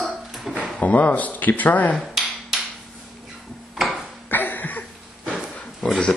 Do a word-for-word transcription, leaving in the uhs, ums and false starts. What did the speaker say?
Almost. Keep trying. What is it?